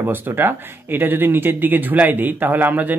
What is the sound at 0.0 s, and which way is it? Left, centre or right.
Speech, right.